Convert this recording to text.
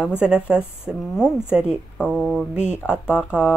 متنفس ممتلئ بالطاقة.